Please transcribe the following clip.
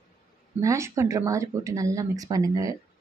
Mash பண்ணுற மாதிரி போட்டு நல்லா மிக்ஸ் பண்ணுங்கள்.